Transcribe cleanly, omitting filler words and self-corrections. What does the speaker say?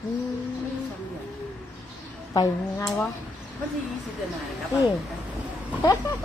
นี่ 2 เดือน ไปง่ายวะ วันที่ 20 เดือนหน้ากลับ นี่